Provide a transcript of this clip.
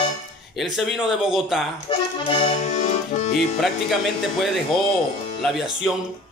Él se vino de Bogotá y prácticamente pues dejó la aviación.